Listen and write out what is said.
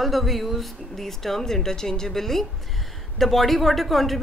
Although we use these terms interchangeably. The body water contribution.